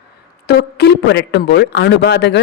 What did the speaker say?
ത്വക്കിൽ പുരട്ടുമ്പോൾ അണുബാധകൾ